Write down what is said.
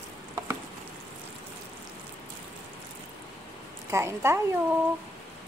Kain tayo!